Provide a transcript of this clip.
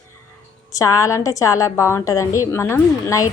చాలా అంటే చాలా బాగుంటుందండి. మనం నైట్.